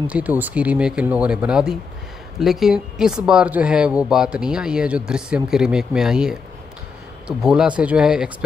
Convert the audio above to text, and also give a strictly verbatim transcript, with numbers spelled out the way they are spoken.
थी तो उसकी रीमेक इन लोगों ने बना दी, लेकिन इस बार जो है वो बात नहीं आई है जो दृश्यम के रीमेक में आई है। तो भोला से जो है एक्सपेक्ट।